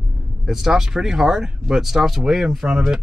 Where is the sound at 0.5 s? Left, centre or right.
Centre.